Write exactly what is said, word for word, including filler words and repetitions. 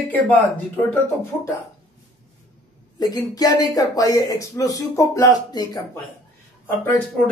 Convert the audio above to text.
के बाद डिटोनेटर तो फूटा, लेकिन क्या नहीं कर पाई, एक्सप्लोसिव को ब्लास्ट नहीं कर पाया। After exploding.